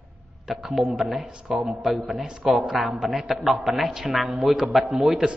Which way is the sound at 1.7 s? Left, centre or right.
Centre.